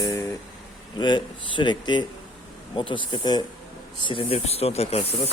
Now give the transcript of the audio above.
Ve sürekli motosiklete silindir piston takarsınız.